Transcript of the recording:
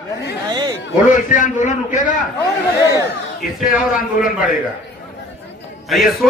बोलो, इससे आंदोलन रुकेगा? इससे और आंदोलन बढ़ेगा। ये।